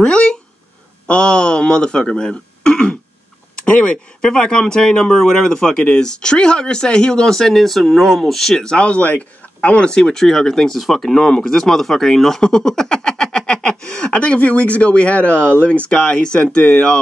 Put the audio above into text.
Really? Oh, motherfucker, man. Anyway, Fear Fire commentary number, whatever the fuck it is. Treehugger said he was gonna send in some normal shit. So I was like, I want to see what Treehugger thinks is fucking normal, because this motherfucker ain't normal. I think a few weeks ago we had a Living Sky. He sent in,